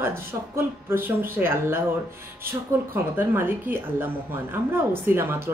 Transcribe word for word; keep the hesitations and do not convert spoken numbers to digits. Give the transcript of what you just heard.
সকল প্রশংসায় আল্লাহর, সকল ক্ষমতার মালিকই আল্লাহ মহান, আমরা ওসিলা মাত্র।